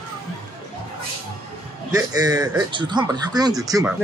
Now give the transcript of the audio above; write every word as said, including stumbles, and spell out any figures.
で、えー、え、中途半端にひゃくよんじゅうきゅうまい。